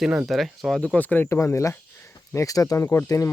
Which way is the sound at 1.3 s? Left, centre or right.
Left.